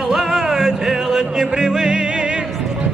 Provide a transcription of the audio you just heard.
Делать не привык.